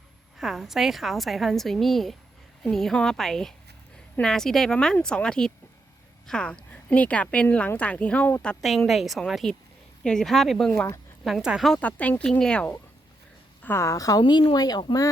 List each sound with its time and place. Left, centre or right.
0.3 s a woman's voice: centre
8.9 s a woman's voice: centre
11.8 s speech: left
13.7 s a woman's voice: left
14.2 s speech: left